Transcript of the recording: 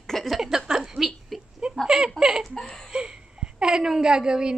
Kalat na pagbibig. Anong gagawin?